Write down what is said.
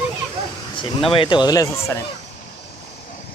చిన్నవి అయితే వదిలేసి వస్తాను నేను.